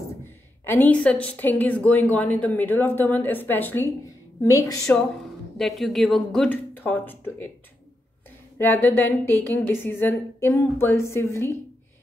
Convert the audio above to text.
Any such thing is going on in the middle of the month, especially, make sure that you give a good thought to it rather than taking decision impulsively.